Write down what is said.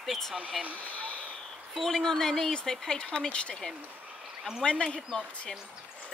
Spit on him. Falling on their knees, they paid homage to him. And when they had mocked him,